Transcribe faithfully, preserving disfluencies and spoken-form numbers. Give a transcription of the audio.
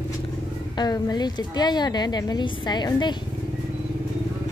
Ờ mà li chỉ tiếc giờ để để mà li sấy ổn đi.